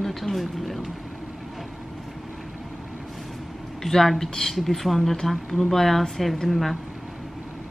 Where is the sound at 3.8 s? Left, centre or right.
Centre.